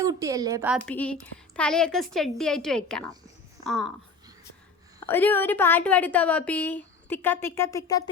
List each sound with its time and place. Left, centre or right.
0.0 s a woman's voice: centre
5.0 s a woman's voice: centre